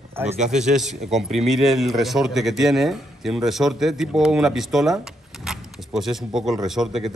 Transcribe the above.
Lo que haces es comprimir el resorte que tiene. Tiene un resorte, tipo una pistola. Después es un poco el resorte que